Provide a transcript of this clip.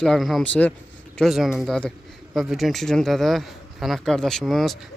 Hamısı göz önündədir. Və bugünkü gündə də Pənah qardaşımız.